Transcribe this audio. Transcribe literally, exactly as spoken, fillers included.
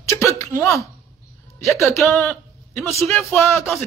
Tu peux... Moi, j'ai quelqu'un... Je me souviens une fois quand c'était